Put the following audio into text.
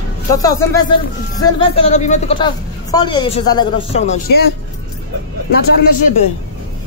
To co, Sylwester robimy, tylko trzeba folię jeszcze z Allegro ściągnąć, nie? Na czarne szyby.